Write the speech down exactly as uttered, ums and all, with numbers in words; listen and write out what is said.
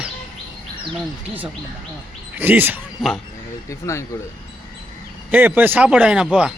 Tea சாப்பிடணுமா? Tea சாப்பிடுமா? எங்களுக்கு டிஃபன் வாங்கி கொடு. ஏய், போய் சாப்பாடு வாங்கினா போ.